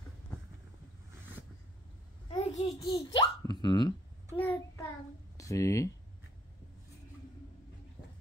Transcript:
Sí.